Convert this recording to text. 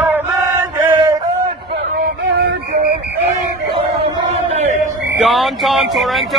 Downtown Toronto.